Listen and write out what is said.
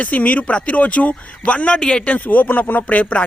మీరు ప్రతిరోజు 108 times open prayer.